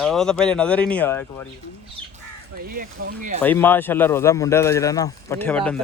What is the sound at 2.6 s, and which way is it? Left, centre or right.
Speech, right.